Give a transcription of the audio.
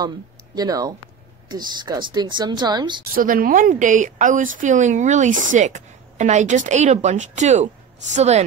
You know, disgusting sometimes. So then one day, I was feeling really sick, and I just ate a bunch too. So then,